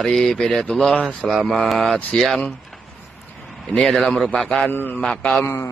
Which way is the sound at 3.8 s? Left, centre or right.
Centre.